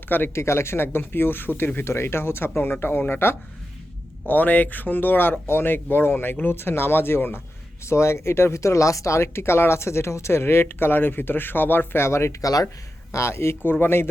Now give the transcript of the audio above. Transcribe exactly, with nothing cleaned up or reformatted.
চমৎকার একটি কালেকশন, একদম পিওর সুতির ভিতরে। এটা হচ্ছে আপনার ওড়নাটা, ওড়নাটা অনেক সুন্দর আর অনেক বড় ওড়না। এগুলো হচ্ছে নামাজি ওড়না। সো এটার ভিতরে লাস্ট আরেকটি কালার আছে, যেটা হচ্ছে রেড কালারের ভিতরে, সবার ফেভারিট কালার এই কোরবানি।